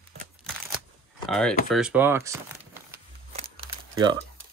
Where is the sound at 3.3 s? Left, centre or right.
Centre.